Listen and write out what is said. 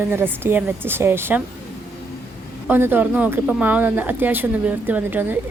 ഒന്ന് റെസ്റ്റ് ചെയ്യാൻ വെച്ച ശേഷം ഒന്ന് തുറന്ന് നോക്കിയപ്പോൾ മാവ് നന്ന് അത്യാവശ്യം ഒന്ന് വീർത്ത് വന്നിട്ടൊന്ന്.